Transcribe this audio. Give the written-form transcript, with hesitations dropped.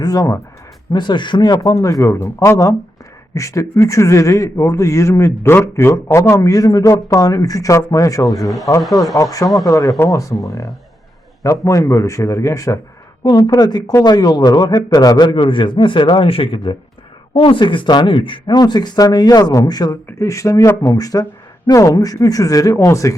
Ama mesela şunu yapan da gördüm. Adam işte 3 üzeri orada 24 diyor. Adam 24 tane 3'ü çarpmaya çalışıyor. Arkadaş, akşama kadar yapamazsın bunu ya. Yapmayın böyle şeyler gençler. Bunun pratik kolay yolları var. Hep beraber göreceğiz. Mesela aynı şekilde 18 tane 3. 18 taneyi yazmamış ya da işlemi yapmamış da ne olmuş? 3 üzeri 18.